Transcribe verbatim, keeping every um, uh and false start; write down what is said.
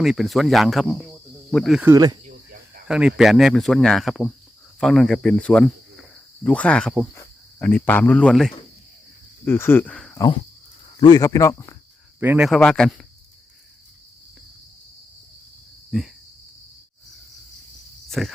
นี่เป็นสวนยางครับ มืดอื้อคือเลย ข้างนี้แปลนเนี่ยเป็นสวนหญ้าครับผมฝั่งนั้นก็เป็นสวน ยูคาครับผม อันนี้ปาล์มล้วนๆเลย อือคือ เอา ลุยครับพี่น้อง เป็นยังไงค่อยว่ากัน นี่ ใส่